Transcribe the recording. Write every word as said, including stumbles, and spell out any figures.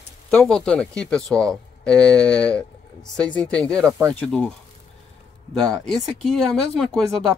Então, voltando aqui, pessoal, é... vocês entenderam a parte do... Da... Esse aqui é a mesma coisa da